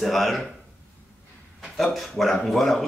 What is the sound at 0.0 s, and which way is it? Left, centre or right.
Speech, centre.